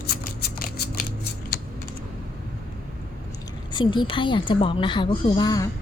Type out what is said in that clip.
สิ่งที่ไพ่อยากจะบอกนะคะก็คือว่า